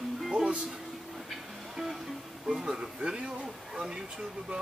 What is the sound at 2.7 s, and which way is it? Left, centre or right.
Speech, right.